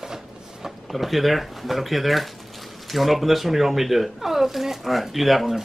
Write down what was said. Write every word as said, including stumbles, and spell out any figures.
Is that okay there? Is that okay there? You wanna open this one or you want me to do it? I'll open it. All right, do that one then.